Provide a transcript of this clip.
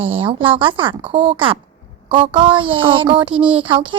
แล้ว เราก็สั่งคู่กับโกโก้เย็น โกโก้ที่นี่เขาเข้